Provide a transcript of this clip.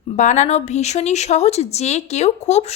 বানানো ভীষণই সহজ, যে কেউ খুব